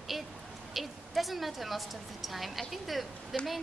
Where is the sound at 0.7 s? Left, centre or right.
Centre.